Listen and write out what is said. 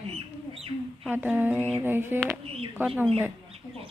आदाया एसे गारनांबाय।